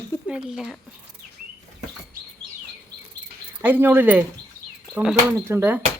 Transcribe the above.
അല്ല. അരിഞ്ഞോളില്ലേ? തൊണ്ട് കളഞ്ഞിട്ടുണ്ട്.